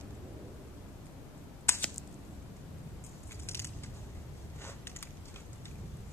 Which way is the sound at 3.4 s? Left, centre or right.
Left.